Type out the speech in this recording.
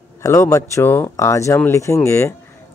Hello बच्चों, आज हम लिखेंगे।